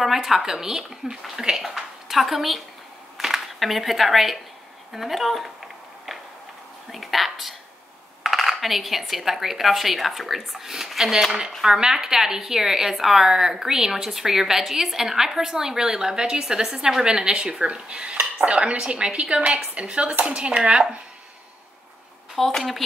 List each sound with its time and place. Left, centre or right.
0.0 s a woman's voice: centre
4.9 s a sound: centre
6.9 s a woman's voice: centre
20.3 s dishes: right
22.3 s speech: centre